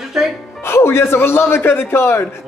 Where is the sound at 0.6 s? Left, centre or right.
Left.